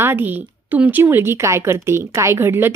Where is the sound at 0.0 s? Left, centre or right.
Right.